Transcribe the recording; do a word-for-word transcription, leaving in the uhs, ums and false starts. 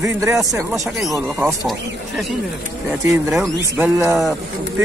فين دري السي الله شحال كيقولوا العصفور؟ ثلاثين درهم. ثلاثين درهم بالنسبة.